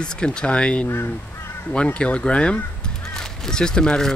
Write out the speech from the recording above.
These contain 1 kilogram. It's just a matter